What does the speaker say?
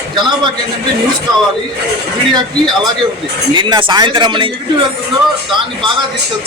జనాభాకి ఏంటంటే న్యూస్ కావాలి, మీడియాకి అలాగే ఉంది. నిన్న సాయంత్రం నెగిటివ్ వెళ్తుందో దాన్ని బాగా తీసుకెళ్తుంది.